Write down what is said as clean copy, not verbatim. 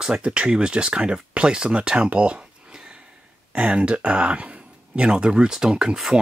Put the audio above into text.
Looks like the tree was just kind of placed on the temple, and you know, the roots don't conform.